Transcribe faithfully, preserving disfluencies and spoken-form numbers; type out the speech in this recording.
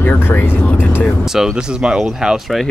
You're crazy looking too. So this is my old house right here.